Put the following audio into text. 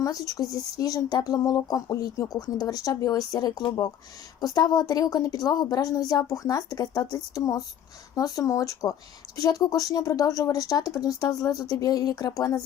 Мисочку зі свіжим теплим молоком у літню кухню, де верещав біло-сірий клубок. Поставила тарілку на підлогу, обережно взяла пухнастика і стала тицяти носом молочко. Спочатку кошеня продовжував верещати, потім став злизувати білі краплини.